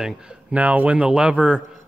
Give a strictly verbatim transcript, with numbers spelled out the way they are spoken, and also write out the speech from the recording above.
Now when the lever